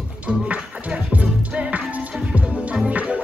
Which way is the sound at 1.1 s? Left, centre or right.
Right.